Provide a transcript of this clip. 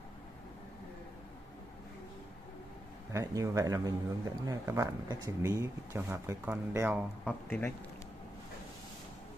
Đấy, như vậy là mình hướng dẫn các bạn cách xử lý cái trường hợp cái con Dell OptiPlex.